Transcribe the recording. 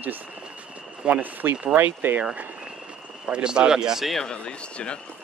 Just want to sleep right there, right above you. Still got to see him at least, you know.